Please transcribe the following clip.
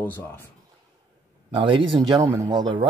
Off. Now, ladies and gentlemen, while the